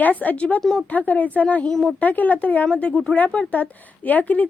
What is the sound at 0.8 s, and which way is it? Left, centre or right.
Speech, left.